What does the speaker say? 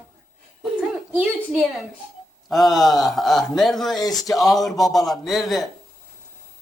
Tam iyi ütüleyememiş. Ah ah, nerede o eski ağır babalar, nerede?